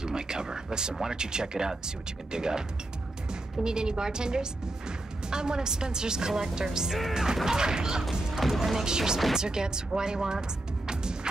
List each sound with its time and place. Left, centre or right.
0.0 s a woman's voice: right
3.6 s a woman's voice: right
8.0 s speech: centre
8.8 s a woman's voice: right